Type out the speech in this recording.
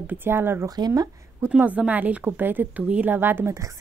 تثبتيه على الرخامة وتنظمي عليه الكوبايات الطويلة بعد ما تغسليه.